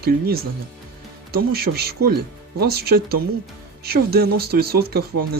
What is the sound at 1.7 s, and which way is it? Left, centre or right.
Speech, right.